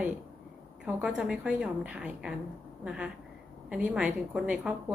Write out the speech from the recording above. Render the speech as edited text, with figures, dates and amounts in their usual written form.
เขาก็จะไม่ค่อยยอมถ่ายกันนะคะ อันนี้หมายถึงคนในครอบครัว